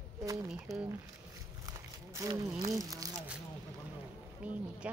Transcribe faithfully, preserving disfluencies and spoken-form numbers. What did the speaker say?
ふみふみ。みみみ。みみちゃん。